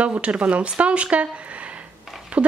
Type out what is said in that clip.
Znowu czerwoną wstążkę.